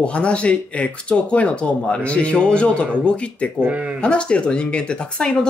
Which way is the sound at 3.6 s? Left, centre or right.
Right.